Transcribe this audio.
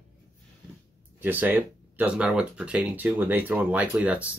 Just saying. Doesn't matter what it's pertaining to. When they throw in likely, that's